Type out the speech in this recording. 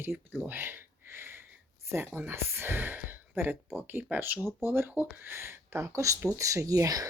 Підлоги. Це у нас передпокій першого поверху. Також тут ще є.